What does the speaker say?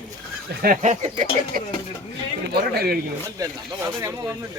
പൊറോട്ട കഴിക്കുന്നു.